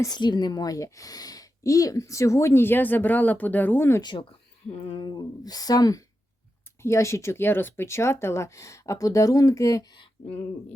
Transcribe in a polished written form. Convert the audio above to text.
Слів немає. І сьогодні я забрала подаруночок. Сам ящичок я розпечатала, а подарунки.